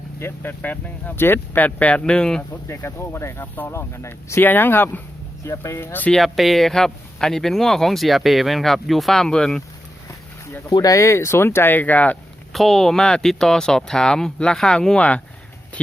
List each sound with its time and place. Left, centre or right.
0.2 s speech: left; by 2.4 s centre
2.6 s speech: left
4.4 s speech: left
6.1 s speech: centre
10.8 s speech: left
12.5 s speech: centre